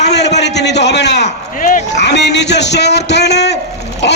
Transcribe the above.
গ্রামের বাড়িতে নিতে হবে না। আমি নিজস্ব অর্থায়নে।